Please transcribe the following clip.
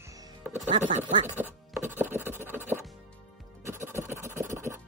Wap, wap, wap.